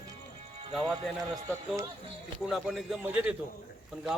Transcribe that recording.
गावात येणार रस्ता तो तिकडून आपण एकदम मजेत येतो, पण गाव.